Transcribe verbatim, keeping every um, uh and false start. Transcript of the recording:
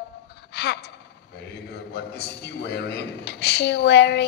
Hat. Very good. What is he wearing? She wearing.